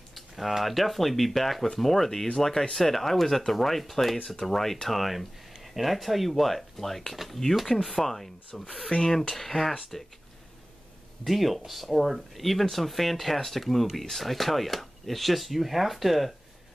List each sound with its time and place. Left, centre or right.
0.1 s speech: centre
8.9 s speech: left
9.3 s speech: centre
11.2 s speech: centre